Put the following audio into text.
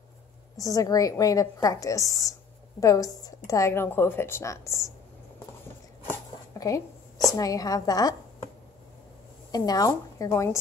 This is a great way to practice both diagonal clove hitch knots. Okay, so now you have that. And now you're going